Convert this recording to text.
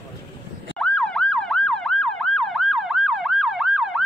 (no speech)